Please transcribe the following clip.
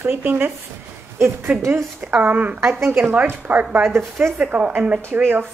Sleepiness is produced, I think, in large part by the physical and material